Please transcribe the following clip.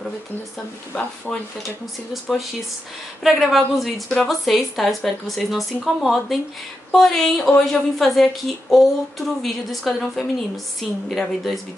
Aproveitando essa make bafônica, até com cílios postiços, pra gravar alguns vídeos pra vocês, tá? Eu espero que vocês não se incomodem. Porém, hoje eu vim fazer aqui outro vídeo do Esquadrão Feminino. Sim, gravei dois vídeos.